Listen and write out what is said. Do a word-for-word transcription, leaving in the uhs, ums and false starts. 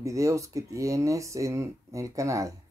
Videos que tienes en el canal.